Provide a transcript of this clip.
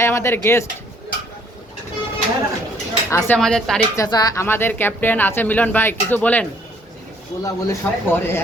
আমাদের গেস্ট আছে, আমাদের তারিক চাচা, আমাদের ক্যাপ্টেন আছে মিলন ভাই, কিছু বলেন। বলে সব পরে।